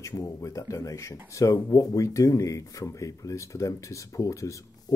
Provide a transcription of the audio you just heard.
More with that donation. So what we do need from people is for them to support us.